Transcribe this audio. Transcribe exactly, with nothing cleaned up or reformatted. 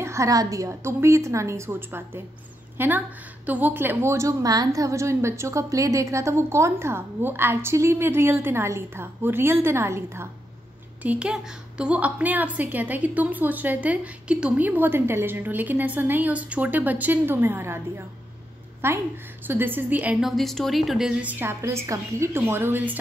हरा दिया, तुम भी इतना नहीं सोच पाते, है ना। तो वो वो जो मैन था, वो जो इन बच्चों का प्ले देख रहा था, वो कौन था? वो एक्चुअली में रियल तेनाली था, वो रियल तेनाली था, ठीक है। तो वो अपने आप से कहता है कि तुम सोच रहे थे कि तुम ही बहुत इंटेलिजेंट हो, लेकिन ऐसा नहीं, उस छोटे बच्चे ने तुम्हें हरा दिया। Fine. So this is the end of the story. Today this chapter is complete. Tomorrow we'll.